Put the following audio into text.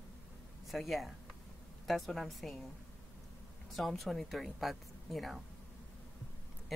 So yeah, that's what I'm seeing. Psalm 23, but you know,